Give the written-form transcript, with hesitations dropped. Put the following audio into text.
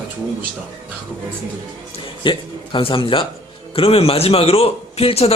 좋은 곳이다 라고 말씀드립니다. 예, 감사합니다. 그러면 마지막으로 필차다.